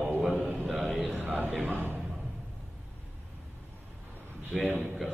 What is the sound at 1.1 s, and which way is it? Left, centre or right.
Speech, right.